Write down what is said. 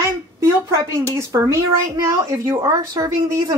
I'm meal prepping these for me right now. If you are serving these in